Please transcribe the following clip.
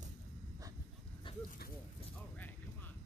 Good boy. All right, come on.